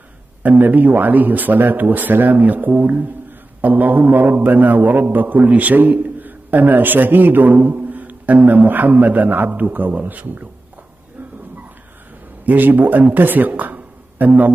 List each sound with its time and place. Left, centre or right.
0.4 s a man's voice: right
12.4 s speech: right